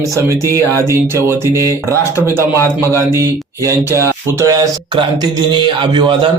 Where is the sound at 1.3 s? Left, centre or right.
Centre.